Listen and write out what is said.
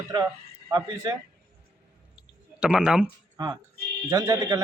પત્ર આપ્યું છે. તમારું નામ? હા, જનજાતિ કલ્યાણ.